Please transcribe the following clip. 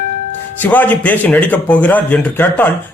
சிவாஜி பேசி நடிக்கப் போகிறார் என்று கேட்டால்